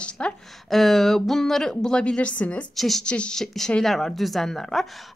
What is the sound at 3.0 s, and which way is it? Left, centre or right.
A woman's voice, centre.